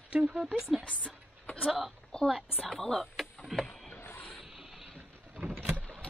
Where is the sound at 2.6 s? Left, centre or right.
Centre.